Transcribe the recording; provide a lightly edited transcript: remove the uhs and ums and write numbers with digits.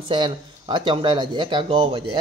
Xe ở trong đây là dẻ cargo và dẻ.